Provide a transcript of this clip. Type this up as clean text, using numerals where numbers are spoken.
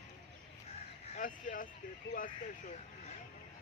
আস্তে আস্তে, খুব আস্তে এসো।